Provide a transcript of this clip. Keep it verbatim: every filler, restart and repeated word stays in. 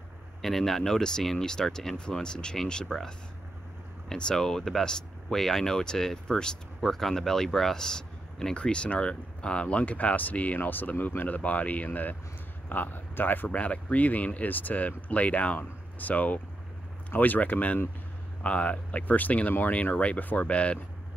And in that noticing, you start to influence and change the breath. And so the best way I know to first work on the belly breaths and increasing our uh, lung capacity and also the movement of the body and the uh, diaphragmatic breathing is to lay down. So I always recommend uh, like first thing in the morning or right before bed.